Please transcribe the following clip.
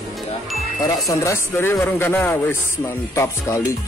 Arak sunrise dari Warung Gana, wis mantap sekali.